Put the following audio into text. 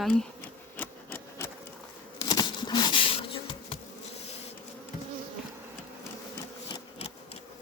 양이 다 있어가지고.